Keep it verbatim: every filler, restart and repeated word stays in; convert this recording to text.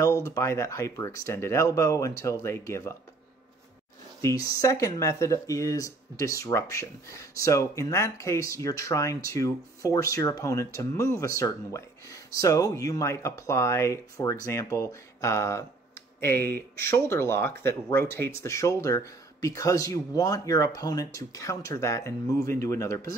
Held by that hyperextended elbow until they give up. The second method is disruption. So in that case, you're trying to force your opponent to move a certain way. So you might apply, for example, uh, a shoulder lock that rotates the shoulder because you want your opponent to counter that and move into another position.